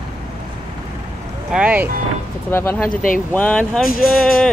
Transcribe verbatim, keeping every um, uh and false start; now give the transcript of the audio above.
All right, it's eleven hundred, day one hundred.